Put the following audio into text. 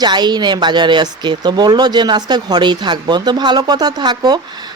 যাই নে বাজারে আজকে। তো বললো যে না আজকে ঘরেই থাকবো। তো ভালো কথা, থাকো।